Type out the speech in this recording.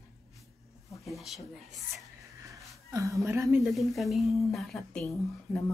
Okay na siya, guys. Marami na din kaming narating na.